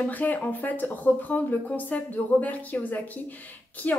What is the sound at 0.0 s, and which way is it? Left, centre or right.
Speech, left.